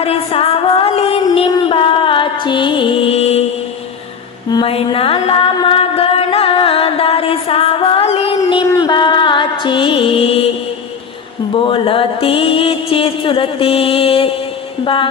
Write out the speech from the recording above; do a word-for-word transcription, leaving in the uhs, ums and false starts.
सावली निंबाची, मैनाला मागण दारी सावली निंबाची, बोलती चुलती. बा.